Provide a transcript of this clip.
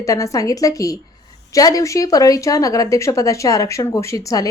देताना सांगितलं की, ज्या दिवशी परळीच्या नगराध्यक्षपदाचे आरक्षण घोषित झाले.